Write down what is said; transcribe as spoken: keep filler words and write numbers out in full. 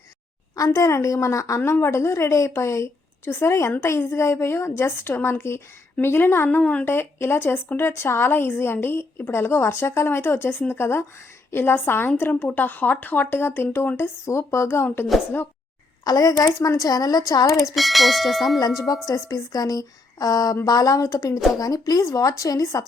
అంతేనండి, మన అన్నం వడలు రెడీ అయిపోయాయి. చూసారా ఎంత ఈజీగా అయిపోయాయో. జస్ట్ మనకి మిగిలిన అన్నం ఉంటే ఇలా చేసుకుంటే చాలా ఈజీ అండి. ఇప్పుడు ఎలాగో వర్షాకాలం అయితే వచ్చేసింది కదా, ఇలా సాయంత్రం పూట హాట్ హాట్గా తింటూ ఉంటే సూపర్గా ఉంటుంది అసలు. అలాగే గైస్, మన ఛానల్లో చాలా రెసిపీస్ పోస్ట్ చేస్తాం, lunch box recipes కానీ బాలామృత పిండితో కానీ. ప్లీజ్ వాచ్ చేయండి. సబ్స్క్రైబ్.